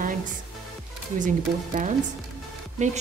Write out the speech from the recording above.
Using both bands. Make